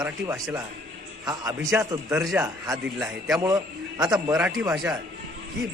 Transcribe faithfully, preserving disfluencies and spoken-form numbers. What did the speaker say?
मराठी भाषेला हा अभिजात दर्जा हा दिलेला आहे. त्यामुळं आता मराठी भाषा ही.